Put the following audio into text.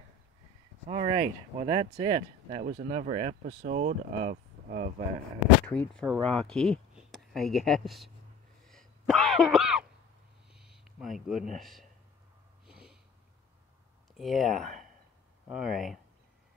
All right, well, that's it. That was another episode of A Treat for Rocky, I guess. My goodness. Yeah. All right.